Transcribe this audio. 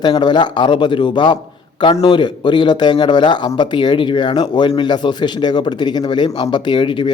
തേങ്ങയുടെ വില 60 രൂപ. കണ്ണൂർ ഒരു കിലോ തേങ്ങയുടെ വില 57 രൂപയാണ്. Oil mill association രേഖപ്പെടുത്തിയിരിക്കുന്ന വിലയും 57 രൂപ.